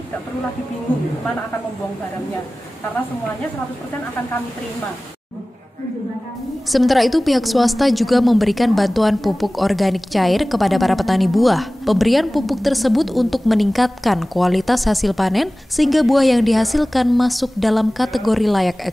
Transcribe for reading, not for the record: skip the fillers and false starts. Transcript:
Tidak perlu lagi bingung kemana akan membuang barangnya, karena semuanya 100% akan kami terima. Sementara itu, pihak swasta juga memberikan bantuan pupuk organik cair kepada para petani buah. Pemberian pupuk tersebut untuk meningkatkan kualitas hasil panen sehingga buah yang dihasilkan masuk dalam kategori layak.